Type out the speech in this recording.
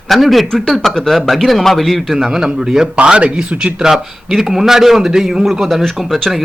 தன்னுடைய ட்விட்டர் பக்கத்துல பகிரங்கமா வெளியிட்டு இருந்தாங்க நம்மளுடைய பாடகி சுசித்ரா. இதுக்கு முன்னாடியே வந்துட்டு இவங்களுக்கும் தனுஷ்கும் பிரச்சனை.